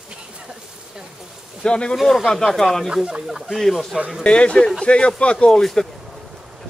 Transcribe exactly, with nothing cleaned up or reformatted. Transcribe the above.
Se on niinku nurkan takana niinku piilossa. Niinku. Ei se, se ei ole pakollista.